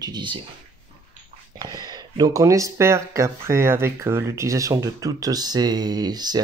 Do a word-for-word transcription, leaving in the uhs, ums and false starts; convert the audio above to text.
Utilisé. Donc on espère qu'après, avec l'utilisation de toutes ces, ces